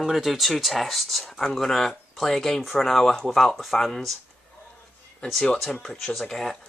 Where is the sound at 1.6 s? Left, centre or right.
Centre.